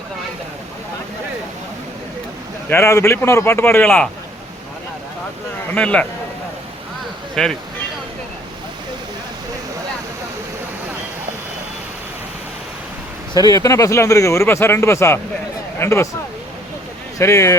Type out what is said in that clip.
யாராவது விழிப்புணர்வு பாட்டு பாடுவீங்களா? ஒன்றும் இல்லை. சரி சரி, எத்தனை பஸ்ஸில் வந்திருக்கு? ஒரு பஸ்ஸா ரெண்டு பஸ்ஸா? ரெண்டு பஸ். சரி.